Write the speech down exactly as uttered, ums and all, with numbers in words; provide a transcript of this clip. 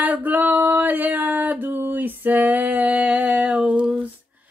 Glória dos céus.